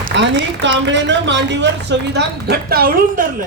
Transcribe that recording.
आणि कांबळेनं मांडीवर संविधान घट्ट आवळून धरलं.